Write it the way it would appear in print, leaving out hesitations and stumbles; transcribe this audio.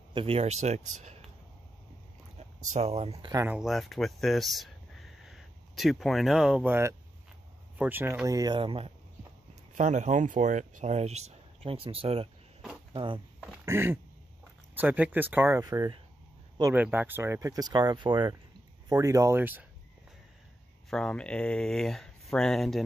The VR6. So I'm kind of left with this 2.0, but fortunately I found a home for it. Sorry, I just drank some soda. So I picked this car up for a little bit of backstory. I picked this car up for $40 from a friend in